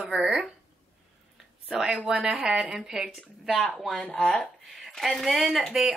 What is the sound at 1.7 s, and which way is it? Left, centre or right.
A woman's voice, centre.